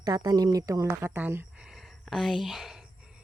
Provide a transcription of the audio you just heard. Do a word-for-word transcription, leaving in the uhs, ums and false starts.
Tatanim nitong lakatan ay.